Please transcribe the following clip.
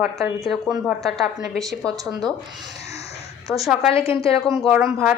ভর্তার ভিতরে কোন ভর্তাটা আপনি বেশি পছন্দ। তো সকালে কিন্তু এরকম গরম ভাত।